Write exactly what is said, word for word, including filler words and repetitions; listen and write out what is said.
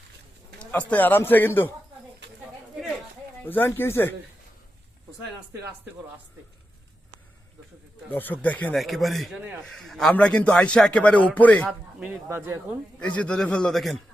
আস্তে আরামসে কিন্তু। বুঝলেন কি হয়েছে? হোসাইন, আস্তে আস্তে করো, আস্তে। দর্শক দেখেন, একেবারে আমরা কিন্তু আইসা একেবারে উপরে। সাত মিনিট বাজে এখন। এই যে ধরে ফেললো দেখেন।